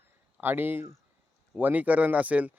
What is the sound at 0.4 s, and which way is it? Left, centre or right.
Speech, right.